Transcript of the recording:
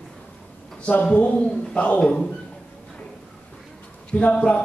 Sa buong taon, pinapractice.